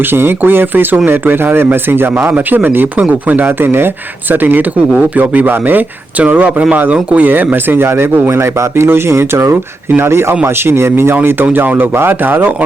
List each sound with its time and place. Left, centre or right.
0.1 s speech: right